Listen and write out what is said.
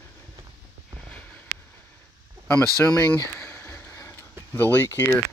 I'm assuming the leak here